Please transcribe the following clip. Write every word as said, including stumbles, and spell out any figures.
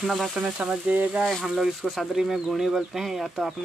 अपना भाषा में समझ जाइएगा, हम लोग इसको सादरी में गुणी बोलते हैं या तो अपना।